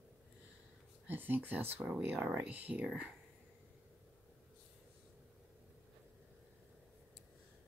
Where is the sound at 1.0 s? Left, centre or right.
Right.